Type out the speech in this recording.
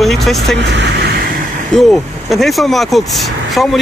Festhängt. Jo, dann helfen wir mal kurz. Schauen wir.